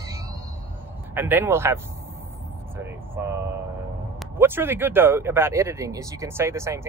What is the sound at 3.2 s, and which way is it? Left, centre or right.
Speech, centre.